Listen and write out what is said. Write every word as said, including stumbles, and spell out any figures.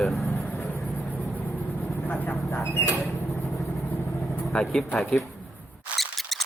ดิน ถ่ายคลิปถ่ายคลิป